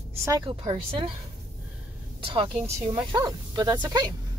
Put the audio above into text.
Psycho person talking to my phone, but that's okay.